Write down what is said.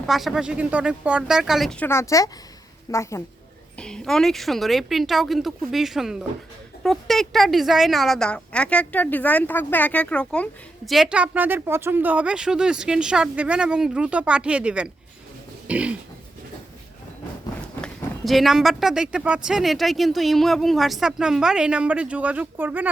পাশাপাশি কিন্তু অনেক পর্দার কালেকশন আছে, দেখেন অনেক সুন্দর। এই প্রিন্টটাও কিন্তু খুবই সুন্দর। প্রত্যেকটা ডিজাইন আলাদা, এক একটা ডিজাইন থাকবে এক এক রকম। যেটা আপনাদের পছন্দ হবে শুধু স্ক্রিনশট দেবেন এবং দ্রুত পাঠিয়ে দিবেন। যে নাম্বারটা দেখতে পাচ্ছেন এটাই কিন্তু ইমো এবং হোয়াটসঅ্যাপ নাম্বার, এই নাম্বারে যোগাযোগ করবেন।